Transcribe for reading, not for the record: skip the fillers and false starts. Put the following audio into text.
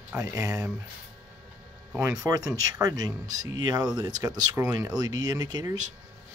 I am going forth and charging. See how it's got the scrolling LED indicators?